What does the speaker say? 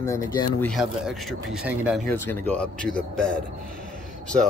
And then again, we have the extra piece hanging down here that's going to go up to the bed. So.